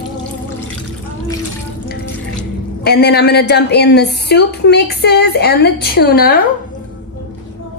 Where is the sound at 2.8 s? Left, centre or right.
Left.